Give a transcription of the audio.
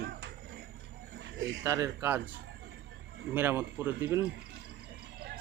এই তারের কাজ মেরামত করে দিবেন।